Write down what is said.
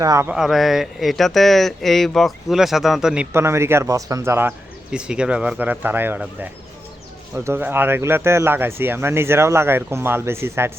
আর এটাতে এই বক্সগুলো সাধারণত নিপ্পন আমেরিকার বসফ্যান যারা স্পিকার ব্যবহার করে তারাই অর্ডার দেয়। তো আর এগুলাতে লাগাইছি, আমরা নিজেরাও লাগাই এরকম মাল বেশি সাইড।